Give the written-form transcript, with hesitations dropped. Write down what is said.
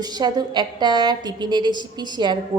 সুস্বাদু একটা টিফিনের রেসিপি শেয়ার।